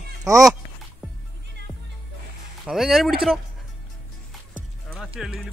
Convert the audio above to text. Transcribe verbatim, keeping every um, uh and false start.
ആ അതെ ഞാൻ പിടിച്ചോ.